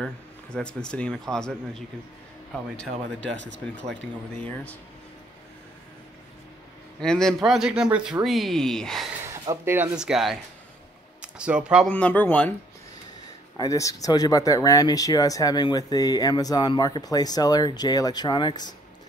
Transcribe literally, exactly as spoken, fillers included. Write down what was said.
Because that's been sitting in the closet, and as you can probably tell by the dust it's been collecting over the years. And then project number three, update on this guy. So problem number one, I just told you about that RAM issue I was having with the Amazon Marketplace seller, Jay Electronics.